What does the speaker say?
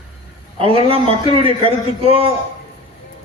அவங்கெல்லாம் மக்களுடைய கருத்துக்கோ.